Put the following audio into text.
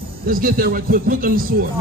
Let's get that right quick. Quick on the sword.